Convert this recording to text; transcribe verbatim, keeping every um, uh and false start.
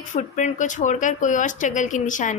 Footprint को छोड़कर कोई और स्ट्रगल की निशानी।